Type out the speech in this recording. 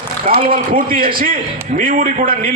కాలువలు పూర్తి చేసి మీ ఊరికి కూడా నీళ్ళు.